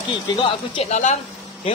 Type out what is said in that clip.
Tengok aku cek dalam.